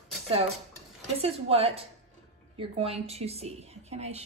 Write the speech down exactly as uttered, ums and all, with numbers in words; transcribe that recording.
So this is what you're going to see. Can I